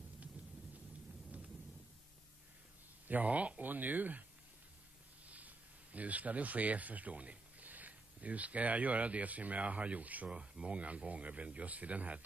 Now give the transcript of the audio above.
Ja, och nu ska det ske, förstår ni. Nu ska jag göra det som jag har gjort så många gånger just vid den här.